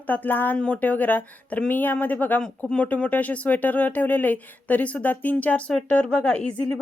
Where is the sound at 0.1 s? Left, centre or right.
Left.